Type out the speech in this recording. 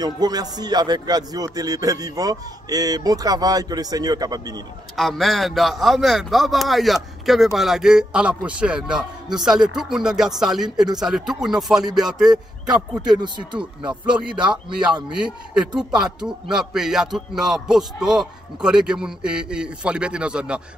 Yon gwo mèsi avèk Radio Télé Pè Vivan e bon travay, ke le Seigneur kapab beni nou. Amen, amen, bye bye. Kenbe pa lage, à la prochaine. Nou salye tout moun nan Gat Saline e nou salye tout moun nan Fort Liberté k ap koute nou sitou nan Florida, Miami e toupatou nan peyi a, tout nan Boston. M konnen gen moun Fort Liberté nan zòn nan.